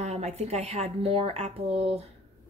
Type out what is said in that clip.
I think I had more apple.